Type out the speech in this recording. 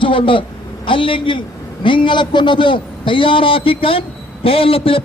കൊണ്ട് അല്ലെങ്കിൽ നിങ്ങളെ കൊണ്ടത് തയ്യാറാക്കിക്കാൻ കേരളത്തിലെ.